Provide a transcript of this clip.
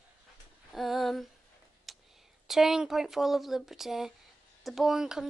Turning Point Fall of Liberty, The Bourne.